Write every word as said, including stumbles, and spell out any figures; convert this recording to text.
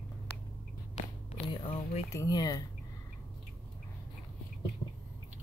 We are waiting here.